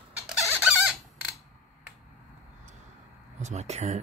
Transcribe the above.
What's my current